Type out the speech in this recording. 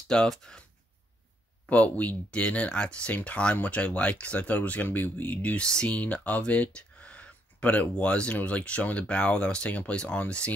Stuff, but we didn't at the same time, which I liked, because I thought it was going to be redo scene of it, but it wasn't. It was like showing the battle that was taking place on the scene.